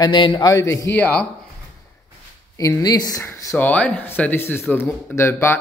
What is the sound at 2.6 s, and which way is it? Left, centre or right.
Speech, left.